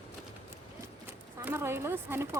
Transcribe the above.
సన్న రొయ్యలు చనిపో.